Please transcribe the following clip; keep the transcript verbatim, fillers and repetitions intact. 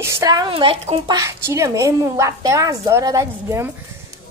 Estrala no like, compartilha mesmo, até umas horas da desgrama.